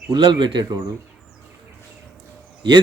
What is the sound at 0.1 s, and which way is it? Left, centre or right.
Speech, right.